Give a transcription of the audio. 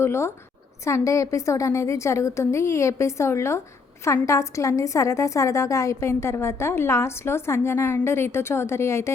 లో Sunday episode అనేది జరుగుతుంది. ఈ ఎపిసోడ్లో ఫన్ టాస్క్లన్నీ సరదా సరదాగా అయిపోయిన తర్వాత లాస్ట్లో సంజన అండ్ రీతు చౌదరి అయితే.